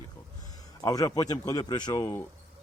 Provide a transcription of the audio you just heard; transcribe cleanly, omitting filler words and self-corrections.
А вже потім, коли прийшов.